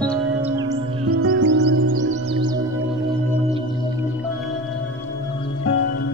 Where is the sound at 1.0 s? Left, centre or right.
Right.